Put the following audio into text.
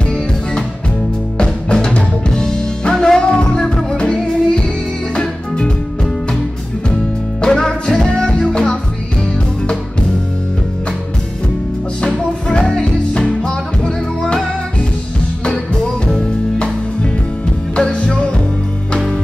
I know living with me ain't easy when I tell you how I feel. A simple phrase, hard to put in words. Let it go, let it show.